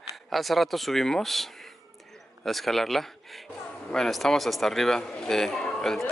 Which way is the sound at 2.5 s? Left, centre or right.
Centre.